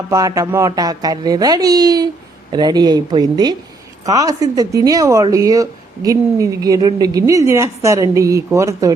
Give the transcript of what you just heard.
Tomato curry ready అయిపోయింది. కాసింత తినేవాళ్ళు రెండు గిన్నెలు తినేస్తారండి ఈ కూరతో.